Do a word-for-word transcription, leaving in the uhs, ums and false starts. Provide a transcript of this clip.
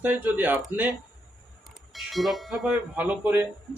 যদি আপনি সুরক্ষাভাবে ভালো করে।